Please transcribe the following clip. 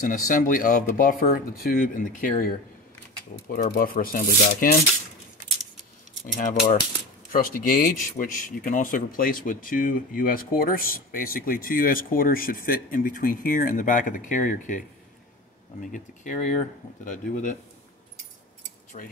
An assembly of the buffer, the tube, and the carrier. So we'll put our buffer assembly back in. We have our trusty gauge, which you can also replace with 2 US quarters. Basically, 2 US quarters should fit in between here and the back of the carrier key. Let me get the carrier. What did I do with it? It's right